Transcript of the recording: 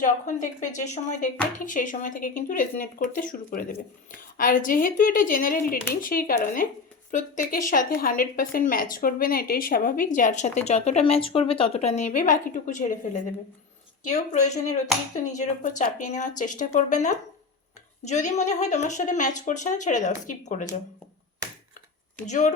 যখন দেখবে, যে সময় দেখবে, ঠিক সেই সময় থেকে কিন্তু রেজনেট করতে শুরু করে দেবে। আর যেহেতু এটা জেনারেল রিডিং, সেই কারণে প্রত্যেকের সাথে 100% ম্যাচ করবে না, এটাই স্বাভাবিক। যার সাথে যতটা ম্যাচ করবে ততটা নেবে, বাকিটুকু ঝেড়ে ফেলে দেবে। কেউ প্রয়োজনের অতিরিক্ত নিজের ওপর চাপিয়ে নেওয়ার চেষ্টা করবে না। যদি মনে হয় তোমার সাথে ম্যাচ করছে না, ছেড়ে দাও, স্কিপ করে যাও। জোর।